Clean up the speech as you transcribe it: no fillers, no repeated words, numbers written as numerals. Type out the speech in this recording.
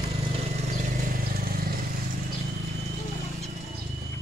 (no speech)